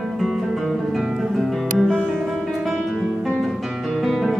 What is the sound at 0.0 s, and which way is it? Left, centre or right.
Music, centre.